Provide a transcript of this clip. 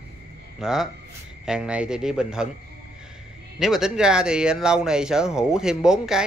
Đó, hàng này thì đi Bình Thuận. Nếu mà tính ra thì anh Lâu này sở hữu thêm 4 cái.